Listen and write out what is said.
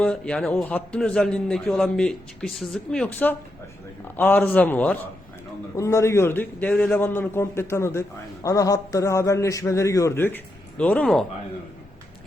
Yani o hattın özelliğindeki olan bir çıkışsızlık mı yoksa Aşağıdaki arıza mı var? Var. Aynen onları. Bunları gördük. Devre elemanlarını komple tanıdık. Aynen. Ana hatları, haberleşmeleri gördük. Doğru mu? Aynen hocam.